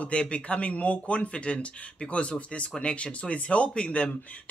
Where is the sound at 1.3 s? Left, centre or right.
Left.